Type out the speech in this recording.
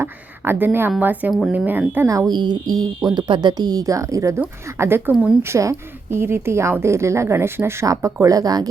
ಅದನ್ನೇ ಅಮಾವಾಸ್ಯೆ ಹುಣ್ಣಿಮೆ ಅಂತ ನಾವು ಈ ಒಂದು ಪದ್ಧತಿ ಈಗ ಇರೋದು. ಅದಕ್ಕೂ ಮುಂಚೆ ಈ ರೀತಿ ಯಾವುದೇ ಇರಲಿಲ್ಲ. ಗಣೇಶನ ಶಾಪಕ್ಕೊಳಗಾಗಿ.